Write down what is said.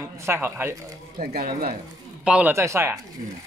晒好还晒干了卖。包了再晒啊？嗯。